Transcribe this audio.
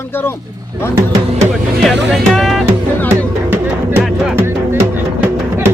બંધ કરો. બધું હેલો નહીં યાર.